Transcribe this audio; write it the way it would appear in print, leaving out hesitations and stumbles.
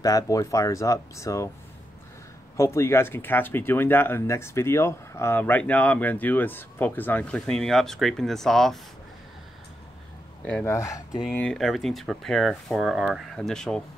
Bad boy fires up. So hopefully you guys can catch me doing that in the next video. Right now I'm going to do is focus on cleaning up, scraping this off, and getting everything to prepare for our initial